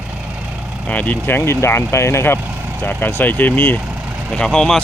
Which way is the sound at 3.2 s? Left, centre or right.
Left.